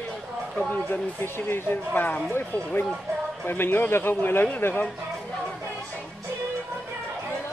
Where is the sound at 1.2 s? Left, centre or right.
Left.